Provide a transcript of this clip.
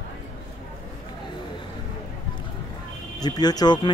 GPO चौक में।